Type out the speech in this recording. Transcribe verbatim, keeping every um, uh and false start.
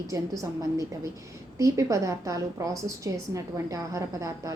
జంతు సంబంధితవి. తీపి పదార్థాలు, ప్రాసెస్ చేసినటువంటి ఆహార పదార్థాలు.